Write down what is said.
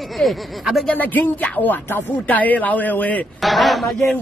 Abegenda kinja, oa, tafuta hela wewe. Haya majengo.